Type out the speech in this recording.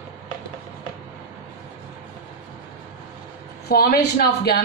Formation of